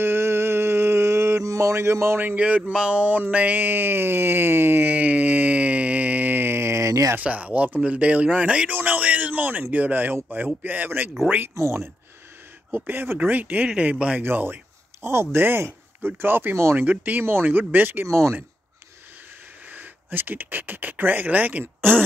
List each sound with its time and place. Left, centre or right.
0.0 s mantra: right
1.4 s mantra: right
2.1 s speech: right
2.7 s a sound: centre
3.0 s speech: right
4.8 s a sound: right
7.2 s speech: right
8.7 s a sound: right
10.3 s speech: right
11.5 s speech: right
12.7 s speech: right
14.2 s speech: right
16.7 s speech: right
19.7 s speech: right